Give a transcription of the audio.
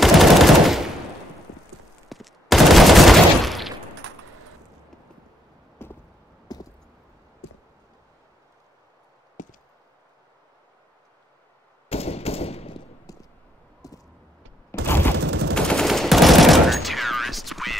Terrorists win.